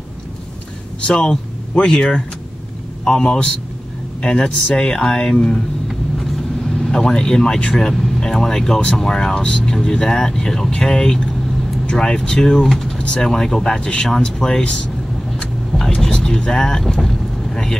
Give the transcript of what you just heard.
So we're here almost, and let's say I want to end my trip and I want to go somewhere else. Can do that, hit OK, drive to, let's say I want to go back to Sean's place. I just do that and I hit